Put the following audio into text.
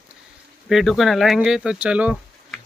बेटू को नहलाएंगे। तो चलो।